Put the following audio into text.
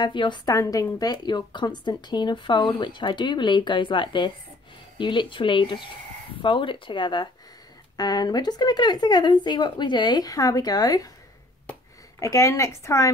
Have your standing bit, your concertina fold, which I do believe goes like this. You literally just fold it together, and we're just going to glue it together and see what we do, how we go. Again, next time.